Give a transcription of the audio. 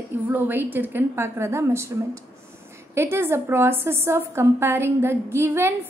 இவ்வளோ வெயிட் இருக்குன்னு பார்க்குறது தான் measurement. It is a process of comparing the given